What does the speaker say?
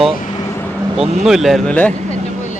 ഒന്നുമില്ലായിരുന്നു അല്ലേ?